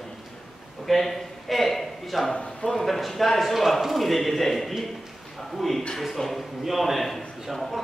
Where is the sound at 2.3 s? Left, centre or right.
Left.